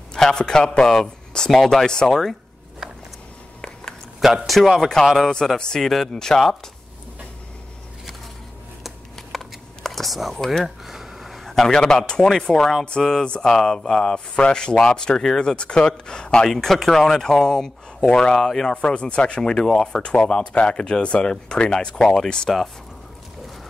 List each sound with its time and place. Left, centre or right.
0.1 s speech: centre
4.2 s a sound: centre
4.5 s speech: centre
8.8 s shuffling cards: centre
10.6 s speech: centre
16.4 s speech: centre
18.8 s speech: left